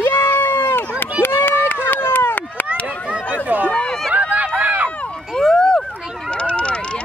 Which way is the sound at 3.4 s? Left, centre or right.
Right.